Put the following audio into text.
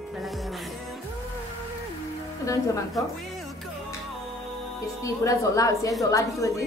বেলেগ বেলেগ হৈছে মাংস, টেষ্টি, পুৰা জ্বলা হৈছে, জ্বলা দিছোঁ আজি।